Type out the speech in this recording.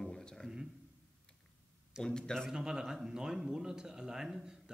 Monate ein. Und das Darf ich nochmal da rein? 9 Monate alleine?